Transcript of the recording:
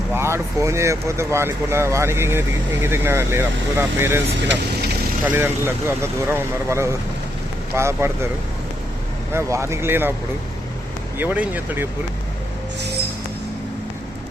వాడు ఫోన్ చేయకపోతే వానికి ఇంగిత జ్ఞానం లేదు. అప్పుడు నా పేరెంట్స్కి, నా తల్లిదండ్రులకు అంత దూరం ఉన్నారు, వాళ్ళు బాధపడతారు. వానికి లేనప్పుడు ఎవడేం చేస్తాడు ఎప్పుడు?